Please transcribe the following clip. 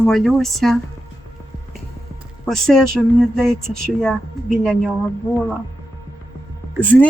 Помолюся, посижу, мені здається, що я біля нього була. З ним.